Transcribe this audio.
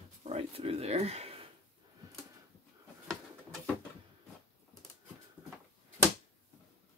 Right through there.